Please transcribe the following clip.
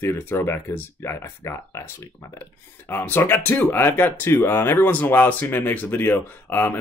Theater Throwback because I forgot last week. My bad. So I've got two. Every once in a while, C-Man makes a video, and